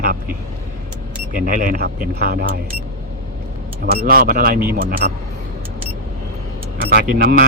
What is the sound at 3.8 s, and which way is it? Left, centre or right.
A man's voice, right.